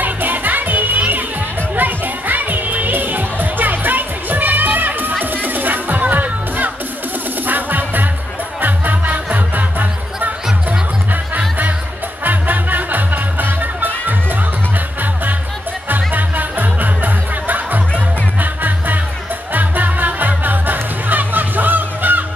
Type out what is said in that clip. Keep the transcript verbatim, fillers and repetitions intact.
แก่ตาดี เลยแก่ตาดี จ่ายไปถึงแน่